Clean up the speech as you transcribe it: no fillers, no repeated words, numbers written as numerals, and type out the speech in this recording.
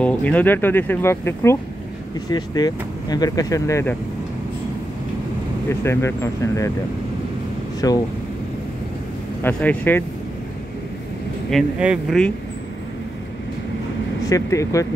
In order to disembark the crew, this is the embarkation ladder. This is the embarkation ladder. So, as I said, in every safety equipment.